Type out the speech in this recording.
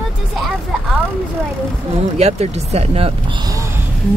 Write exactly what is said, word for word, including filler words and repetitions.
Does it have the arms or anything? Oh, yep, they're just setting up. Oh,